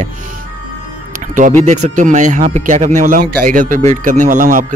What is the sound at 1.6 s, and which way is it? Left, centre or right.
Speech, right.